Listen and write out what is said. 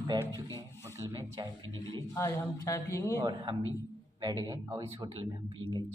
बैठ चुके हैं होटल में चाय पीने के लिए। आज हम चाय पियेंगे। और हम भी बैठ गए और इस होटल में हम पियेंगे।